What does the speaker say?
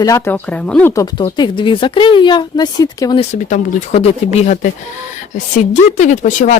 Окремо. Ну, тобто, тих дві закрию я на сітки, вони собі там будуть ходити, бігати, сидіти, відпочивати.